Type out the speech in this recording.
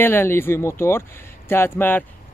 Jelenlévő motor, tehát már